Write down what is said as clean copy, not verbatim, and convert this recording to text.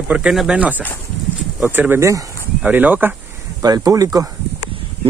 ¿Por qué no es venosa? Observen bien, abrí la boca para el público.